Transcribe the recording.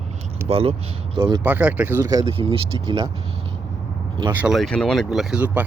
খুব ভালো। তো আমি পাকা একটা খেজুর খাই দেখি মিষ্টি কিনা। মাশাআল্লাহ, এখানে অনেকগুলা খেজুর পাকা।